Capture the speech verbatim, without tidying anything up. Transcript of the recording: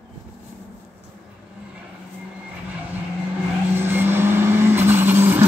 (no speech)